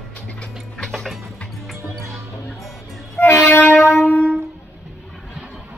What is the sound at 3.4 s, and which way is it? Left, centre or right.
Music, left.